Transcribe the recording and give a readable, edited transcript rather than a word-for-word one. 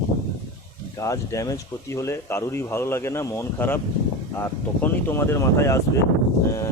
গাছ ড্যামেজ ক্ষতি হলে কারোরই ভালো লাগে না, মন খারাপ। আর তখনই তোমাদের মাথায় আসবে।